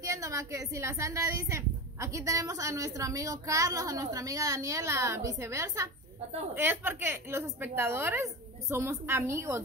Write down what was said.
Entiendo, ma, que si la Sandra dice, aquí tenemos a nuestro amigo Carlos, a nuestra amiga Daniela, viceversa, es porque los espectadores somos amigos.